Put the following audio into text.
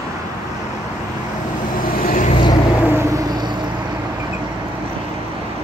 (no speech)